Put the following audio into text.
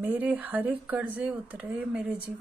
मेरे हर एक कर्जे उतरे, मेरे जीवन।